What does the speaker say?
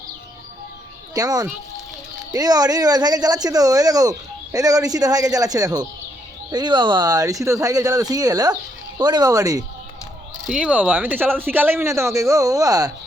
কেমন? এই বাবা রে বাবা, সাইকেল চালাচ্ছে তো। এই দেখো, এই দেখো, ঋষি তো সাইকেল চালাচ্ছে দেখো। এই বাবা, ঋষি তো সাইকেল চালাতে শিখে গেল। ওরে বাবা রে, এই বাবা, আমি তো চালাতে শিখালামই না তোমাকে গো বাবা।